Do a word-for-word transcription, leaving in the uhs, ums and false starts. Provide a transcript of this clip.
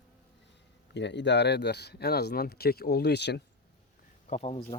Yine idare eder. En azından kek olduğu için kafamız rahat.